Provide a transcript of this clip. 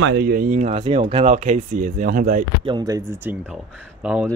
买的原因啊，是因为我看到 Casey 也是用这支镜头，然后我就。